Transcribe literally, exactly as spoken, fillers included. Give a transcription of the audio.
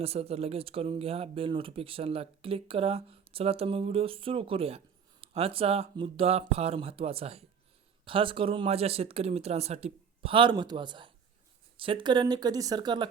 नसेल तर लगेच करून घ्या, बेल नोटिफिकेशनला क्लिक करा. चला तर मग व्हिडिओ सुरू करूया. आजचा मुद्दा फार महत्त्वाचा आहे, खास करून माझ्या शेतकरी मित्रांसाठी फार महत्त्वाचा आहे. शेतकऱ्यांनी कधी सरकारला